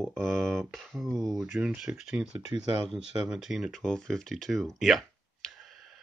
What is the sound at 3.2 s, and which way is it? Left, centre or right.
Speech, centre.